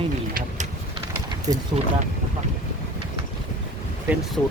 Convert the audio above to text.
ไม่มีนะครับ เป็นสูตรดังนะครับ เป็นสูตร